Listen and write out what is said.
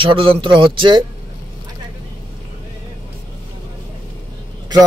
ষড়যন্ত্র হচ্ছে।